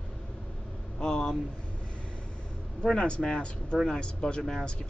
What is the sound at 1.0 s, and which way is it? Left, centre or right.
Speech, centre.